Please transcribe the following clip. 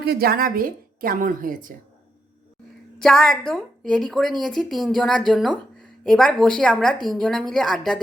জানাবে কেমন হয়েছে। চা একদম রেডি করে নিয়েছি তিনজনার জন্য। এবার বসে আমরা তিনজনা মিলে আড্ডা।